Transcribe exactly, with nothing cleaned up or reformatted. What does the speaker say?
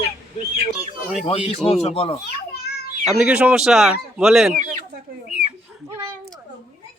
কি সমস্যা বলো। আপনি কি সমস্যা বলেন।